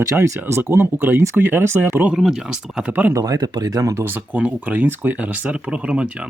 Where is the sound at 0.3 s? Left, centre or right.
Right.